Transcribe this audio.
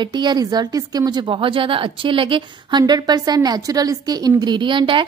है। रिजल्ट इसके मुझे बहुत ज्यादा अच्छे लगे। 100% नेचुरल इसके इंग्रेडिएंट है।